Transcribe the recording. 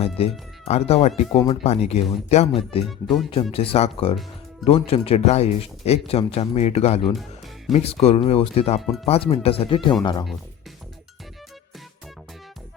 मध्ये अर्धा वाटी कोमट पाणी घेऊन त्यामध्ये 2 चमचे साखर, 2 चमचे ड्राय यीस्ट, 1 चमचा मीठ घालून मिक्स करून व्यवस्थित आपण 5 मिनिटांसाठी ठेवणार आहोत.